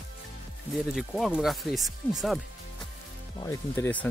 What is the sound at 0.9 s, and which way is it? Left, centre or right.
Speech, centre.